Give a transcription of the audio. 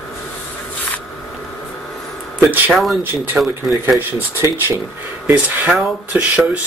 The challenge in telecommunications teaching is how to show